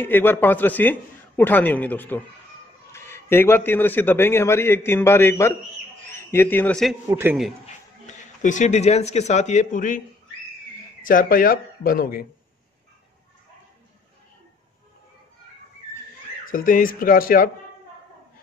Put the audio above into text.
एक बार 5 रस्सी उठानी होंगी दोस्तों। एक बार 3 रस्सी दबेंगे हमारी, एक 3 बार, एक बार ये 3 रस्सी उठेंगी। तो इसी डिजाइन के साथ ये पूरी चारपाई आप बनोगे। चलते हैं इस प्रकार से आप।